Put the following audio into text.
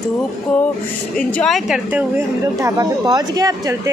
धूप को एंजॉय करते हुए हम लोग ढाबा पे पहुंच गए। अब चलते।